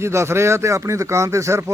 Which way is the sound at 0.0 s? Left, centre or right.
Right.